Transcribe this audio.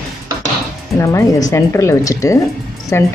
நம்ம இதை சென்டரில் வச்சுட்டு.